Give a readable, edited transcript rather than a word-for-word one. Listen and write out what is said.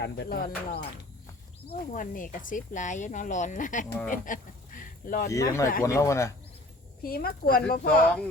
หลอนหลอนโอ้วันนี้กระซิบหลายอยู่เนาะหลอนหลาย เออ หลอน ผีทั้งหน่อยกวนเราวะนะ ผีมากวนบ่พ่อ 12